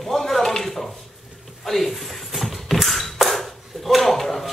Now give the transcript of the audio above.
Prendre la bonne distance. Allez. C'est trop long, ça.